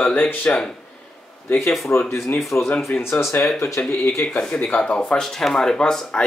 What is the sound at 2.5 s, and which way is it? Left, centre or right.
Speech, left.